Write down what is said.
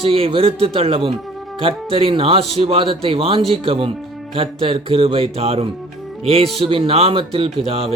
வெறுத்து தள்ளவும் கர்த்தரின் ஆசீர்வாதத்தை வாஞ்சிக்கவும் கர்த்தர் கிருபை தாரும். இயேசுவின் நாமத்தில் பிதாவே.